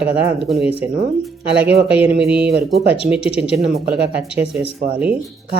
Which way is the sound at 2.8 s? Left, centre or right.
Centre.